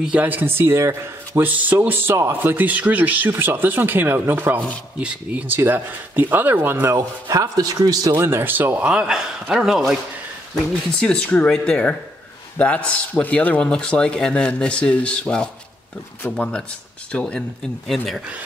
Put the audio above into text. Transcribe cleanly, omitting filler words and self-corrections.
You guys can see there, was so soft. Like, these screws are super soft. This one came out, no problem. You can see that. The other one though, half the screw's still in there. So I don't know, like, I mean, you can see the screw right there. That's what the other one looks like. And then this is, well, the one that's still in there.